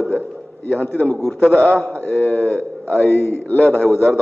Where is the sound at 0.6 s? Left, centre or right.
Left.